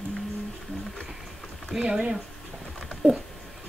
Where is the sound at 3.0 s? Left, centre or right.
Right.